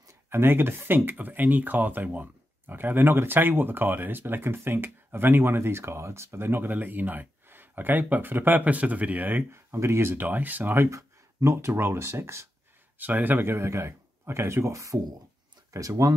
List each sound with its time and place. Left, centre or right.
0.3 s speech: right
9.5 s speech: right
10.9 s speech: right
13.0 s speech: right